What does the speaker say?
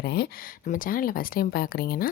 நம்ம சேனலில் first time பார்க்குறீங்கன்னா